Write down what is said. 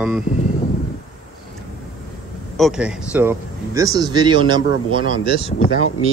Okay, so this is video number 1 on this without me